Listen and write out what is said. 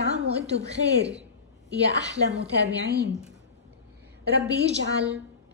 عام وأنتم بخير يا أحلى متابعين. ربي يجعل.